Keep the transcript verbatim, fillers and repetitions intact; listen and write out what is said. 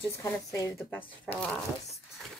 Just kind of save the best for last.